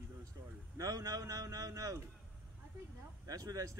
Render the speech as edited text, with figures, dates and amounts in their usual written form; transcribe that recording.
You done started. No, no, no, no, no. I take it out. That's where that.